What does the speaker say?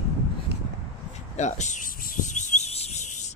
Yeah.